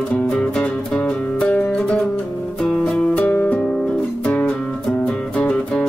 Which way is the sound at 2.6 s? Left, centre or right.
Centre.